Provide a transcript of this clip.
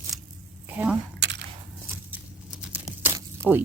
แข็ง อุ้ย